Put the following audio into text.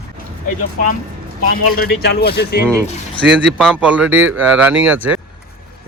এই যে pump, pump already চালু আছে, CNG. CNG pump already running আছে।